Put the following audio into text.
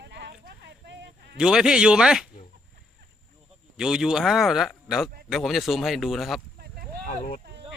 อยู่ไหมพี่อยู่ไหม อยู่อยู่อ้าวแล้วเดี๋ยวผมจะซูมให้ดูนะครับ เอารถ